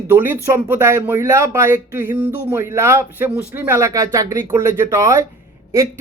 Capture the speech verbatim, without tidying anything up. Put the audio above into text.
দলিত সম্প্রদায়ের মহিলা বা একটি হিন্দু মহিলা, সে মুসলিম এলাকায় চাকরি করলে যেটা হয়, একটি।